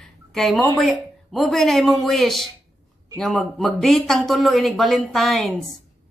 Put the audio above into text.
Kay mo ba na imong wish nga mag-date ang tulo inig Valentine's.